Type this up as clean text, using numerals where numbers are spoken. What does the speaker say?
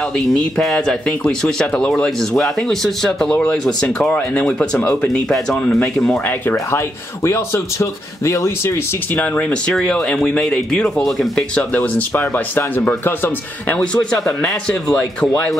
The knee pads. I think we switched out the lower legs as well. I think we switched out the lower legs with Sin Cara, and then we put some open knee pads on him to make him more accurate height. We also took the Elite Series 69 Rey Mysterio, and we made a beautiful looking fix-up that was inspired by Steinsenberg Customs, and we switched out the massive like Kawhi